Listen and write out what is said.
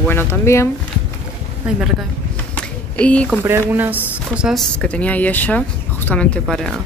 Bueno también. Ay, me recae. Y compré algunas cosas que tenía ahí ella, justamente para.